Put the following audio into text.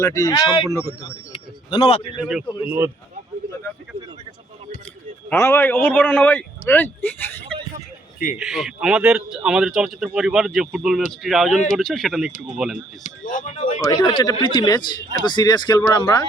খেলাটি সম্পূর্ণ করতে পারি। ধন্যবাদ। ধন্যবাদ রানা ভাই, অপূর্ব রানা ভাই। এই। কি? আমাদের আমাদের চলচ্চিত্র পরিবার যে ফুটবল ম্যাচটির আয়োজন করেছে সেটা নিয়ে একটু বলেন প্লিজ। এটা হচ্ছে একটা প্রীতি ম্যাচ, এত সিরিয়াস খেলবো না আমরা।